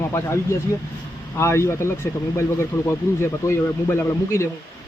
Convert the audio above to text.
પાછા આવી ગયા છીએ. હા, એ વાત અલગ છે કે મોબાઈલ વગર થોડુંક અઘરું છે, પણ તોય હવે મોબાઈલ આપણે મૂકી દેવું.